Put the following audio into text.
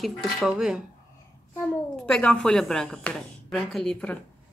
Aqui pro pessoal ver. Vamos. Vou pegar uma folha branca, peraí. Branca ali pra...